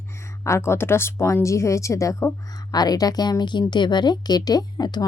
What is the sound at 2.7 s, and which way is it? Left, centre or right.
Speech, left.